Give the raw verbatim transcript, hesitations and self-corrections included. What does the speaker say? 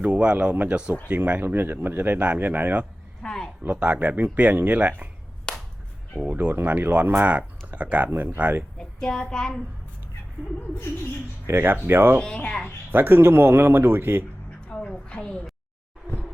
ดูว่าเรามันจะสุกจริงไหมมันจะมันจะได้นานแค่ไหนเนาะ ใช่ เราตากแดดเปรี้ยงๆอย่างนี้แหละ โอ้โดดลงมานี่ร้อนมาก อากาศเมืองไทย เดี๋ยวเจอกัน โอเคครับ เดี๋ยว โอเคค่ะ สักครึ่งชั่วโมงแล้วเรามาดูอีกที โอเค